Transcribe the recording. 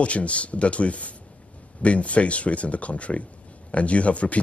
Fortunes that we've been faced with in the country, and you have repeated.